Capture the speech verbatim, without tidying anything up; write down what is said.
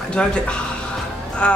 Do I have to? Uh,